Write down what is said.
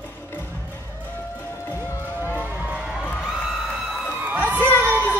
Let's hear it, ladies.